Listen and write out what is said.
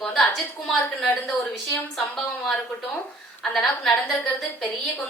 வந்து அஜித் குமாருக்கு நடந்த ஒரு விஷயம் சம்பவமா இருக்கட்டும், அந்த அளவுக்கு நடந்திருக்கிறது பெரிய.